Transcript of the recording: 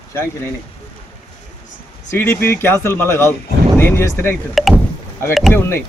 Sanction అయినాయి. CDP cancel మళ్ళీ కాదు, నేను చేస్తేనే అవుతుంది. అవి అట్లే ఉన్నాయి.